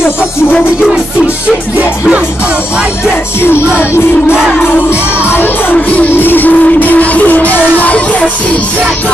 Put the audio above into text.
Fuck you over, you ain't seen shit yet. Oh, I bet you love me now. I know you need me now. And I bet you jack.